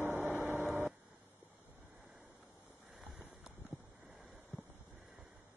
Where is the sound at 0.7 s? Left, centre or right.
Centre.